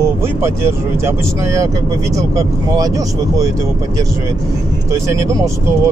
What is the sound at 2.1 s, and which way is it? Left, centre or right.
Speech, centre.